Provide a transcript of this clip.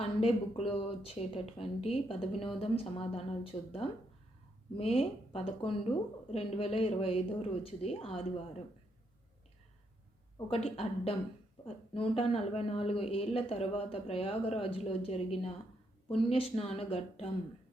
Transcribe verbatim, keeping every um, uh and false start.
Sunday బుక్లో వచ్చేటటువంటి పద వినోదం సమాధానాలు చూద్దాం. మే పదకొండు రెండు వేల ఇరవై ఐదో రోజుది ఆదివారం. ఒకటి అడ్డం. నూట నలభై నాలుగు ఏళ్ల తర్వాత ప్రయాగరాజ్లో జరిగిన పుణ్యస్నాన ఘట్టం.